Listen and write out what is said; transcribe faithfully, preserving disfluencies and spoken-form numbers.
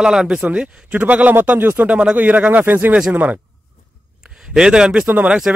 అలా కనిపిస్తుంది. చుట్టుపక్కల మొత్తం చూస్తుంటే మనకు ఈ రకంగా ఫెన్సింగ్ వేసింది. మనకు ఏదైతే కనిపిస్తుందో మనకు.